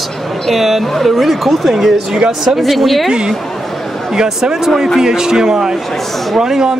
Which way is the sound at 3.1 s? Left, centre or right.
Right.